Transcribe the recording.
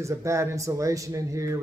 There's a bad insulation in here.